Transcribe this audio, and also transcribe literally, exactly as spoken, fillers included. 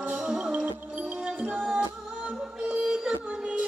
เมื่อสองปีก่อนนี้